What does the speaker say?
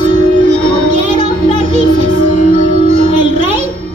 Y comieron perdices. El rey.